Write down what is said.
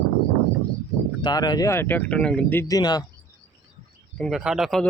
તારે જે આ ટ્રેક્ટરને દીધી ને, કેમ કે ખાડા ખોદવા.